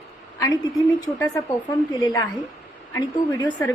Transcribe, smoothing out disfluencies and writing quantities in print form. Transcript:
आणि तिथे मी छोटासा परफॉर्म केलेला आहे आणि तो व्हिडिओ सर्व.